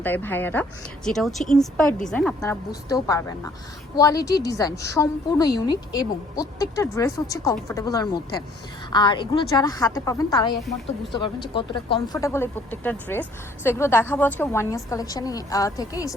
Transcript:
দেয় ভাইয়ারা, যেটা হচ্ছে ইন্সপায়ার্ড ডিজাইন, আপনারা বুঝতেও পারবেন না। কোয়ালিটি ডিজাইন সম্পূর্ণ ইউনিক এবং প্রত্যেকটা ড্রেস হচ্ছে কমফোর্টেবলের মধ্যে। আর এগুলো যারা হাতে পাবেন তারাই একমাত্র বুঝতে পারবেন যে কতটা কমফোর্টেবল এই প্রত্যেকটা ড্রেস। সো এগুলো দেখাবো আজকে one years collection থেকে।